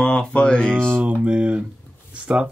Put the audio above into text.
My face. Oh man. Stop.